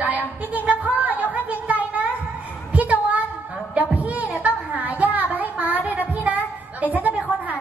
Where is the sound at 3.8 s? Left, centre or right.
Right.